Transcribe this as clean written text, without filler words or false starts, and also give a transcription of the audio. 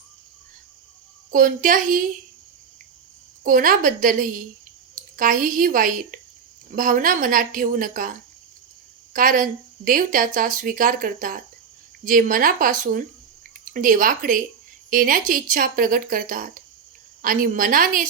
कोणत्याही कोणाबद्दलही काहीही वाईट भावना मनात ठेवू नका, कारण देव त्याचा स्वीकार करतात जे मनापासून देवाकडे येण्याची इच्छा प्रगट करतात आणि मनाने.